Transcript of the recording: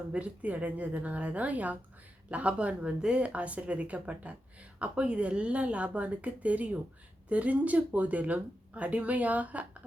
விருத்தி அடைஞ்சதுனால தான் லாபான் வந்து ஆசீர்வதிக்கப்பட்டார். அப்போ இதெல்லாம் லாபானுக்கு தெரியும். தெரிஞ்ச போதிலும் அடிமையாக